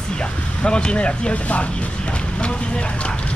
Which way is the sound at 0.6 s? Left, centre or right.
Left.